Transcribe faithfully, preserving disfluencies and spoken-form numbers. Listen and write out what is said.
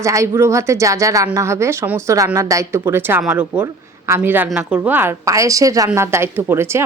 আইবুড়ো ভাতে যা যা রান্না হবে সমস্ত রান্নার দায়িত্ব পড়েছে আমার ওপর, আমি রান্না করব। আর পায়েসের রান্নার দায়িত্ব পড়েছে।